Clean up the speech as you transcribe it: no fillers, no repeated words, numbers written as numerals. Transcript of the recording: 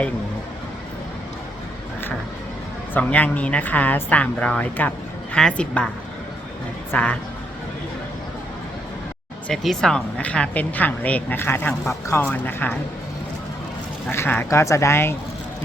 อย่างนี้ นะคะ สองอย่างนี้นะคะ300กับ50 บาท นะจ๊ะ เซตที่2นะคะเป็นถังเหล็กนะคะ ถังป๊อปคอร์นนะคะ ก็จะได้